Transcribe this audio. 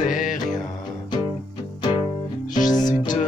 Rien. Je suis.